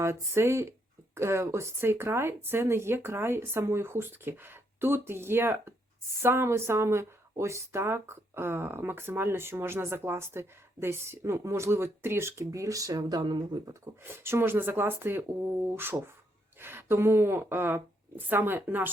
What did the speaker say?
Ось цей край, це не є край самої хустки. Тут є саме-саме ось так максимально, що можна закласти десь, ну, можливо, трішки більше в даному випадку, що можна закласти у шов. Тому саме наш